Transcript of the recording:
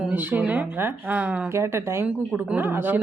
Machine கேட்ட டைமுக்கும் கொடுக்கணும். அதோட.